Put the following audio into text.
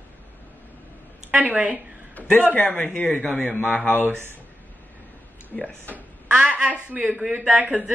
Anyway. This camera here is gonna be in my house. Yes. I actually agree with that because